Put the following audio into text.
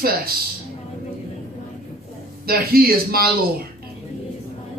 Confess that He is my Lord.